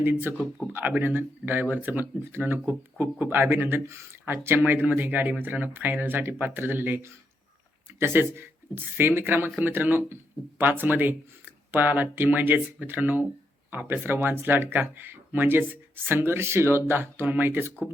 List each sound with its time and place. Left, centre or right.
0.0 s speech: right